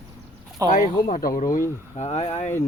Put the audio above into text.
Ai hom ha tong roi. Ai.